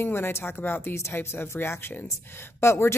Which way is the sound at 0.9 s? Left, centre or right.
Left.